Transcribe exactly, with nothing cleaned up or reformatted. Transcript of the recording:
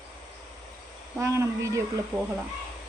வாங்க நம்ம வீடியோக்குள்ளே போகலாம்.